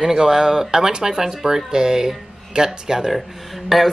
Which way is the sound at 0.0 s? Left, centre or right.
Centre.